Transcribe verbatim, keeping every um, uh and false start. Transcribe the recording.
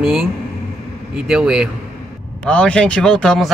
Mim e deu erro. Bom, gente, voltamos.